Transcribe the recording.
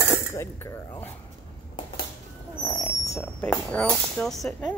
Good girl. All right, so baby girl's still sitting in.